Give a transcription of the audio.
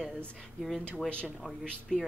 Is your intuition or your spirit.